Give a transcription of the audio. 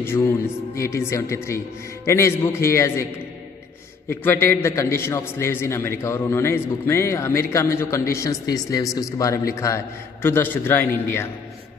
June 1873. In his book he has equated the condition of slaves in America, और उन्होंने इस book में America में जो कंडीशंस थी स्लेव्स के उसके बारे में लिखा है, to the Shudra in India.